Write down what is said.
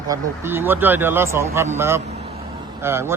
ผ่อน6ปีงวดย่อยเดือนละ2,000นะครับ งวด